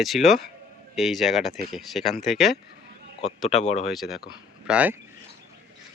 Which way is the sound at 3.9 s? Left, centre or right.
Centre.